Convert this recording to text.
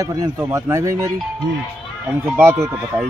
पर तो बात नहीं भाई मेरी। अब उनसे बात हो तो बताई।